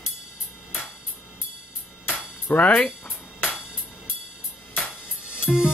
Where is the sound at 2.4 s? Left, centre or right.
Left.